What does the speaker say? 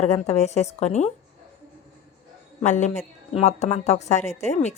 పెరుగంతా వేసేసుకొని మళ్ళీ మొత్తం అంతా ఒకసారి అయితే మిక్స్.